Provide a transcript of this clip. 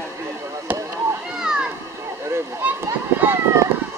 Рибу.